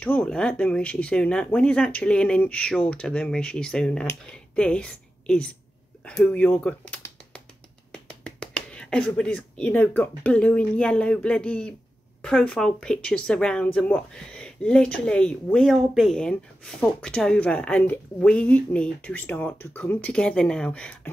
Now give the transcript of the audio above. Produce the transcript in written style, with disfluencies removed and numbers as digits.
Taller than Rishi Sunak when he's actually an inch shorter than Rishi Sunak. This is who you're going. Everybody's, you know, got blue and yellow bloody profile picture surrounds and what. Literally, we are being fucked over and we need to start to come together now.